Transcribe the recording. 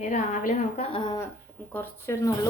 രാവിലെ നമുക്ക് കുറച്ചൊരു നുള്ളു.